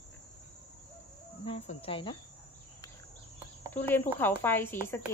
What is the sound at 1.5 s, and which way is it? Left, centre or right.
Speech, left.